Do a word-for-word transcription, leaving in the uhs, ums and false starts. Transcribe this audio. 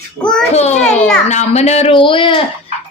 ಥೋ, ನಮ್ಮನವರು.